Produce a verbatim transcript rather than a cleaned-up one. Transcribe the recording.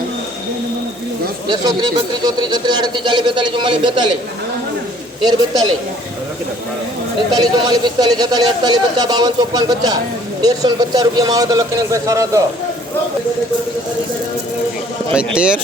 તેરસો ત્રીસ, બત્રીસ, ચોત્રીસ, છત્રીસ, આડત્રીસ, ચાલીસ, બેતાલીસ, ચુમ્માલીસ, બેતાલીસ, તેર બેતાલીસ, તેતાલીસ, ચુમ્માલીસ, પિસ્તાલીસ, છેતાલીસ, અડતાલીસ, પચાસ, બાવન, ચોપન, પચાસ, તેરસો ને પચાસ રૂપિયામાં આવે તો લખીને ભાઈ સરદ. ભાઈ તેર.